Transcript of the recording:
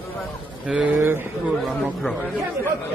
Kurwa, mokro.